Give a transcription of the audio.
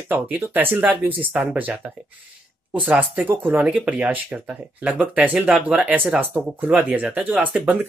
होती है तो तहसीलदार भी उस स्थान पर जाता है, उस रास्ते को खुलवाने के प्रयास करता है। लगभग तहसीलदार द्वारा ऐसे रास्तों को खुलवा दिया जाता है जो रास्ते बंद।